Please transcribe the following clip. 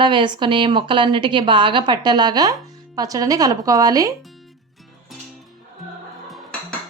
వేసుకుని ముక్కలన్నిటికీ బాగా పట్టేలాగా పచ్చడిని కలుపుకోవాలి.